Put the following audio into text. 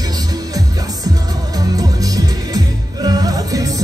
Još nije kasno, kući vrati.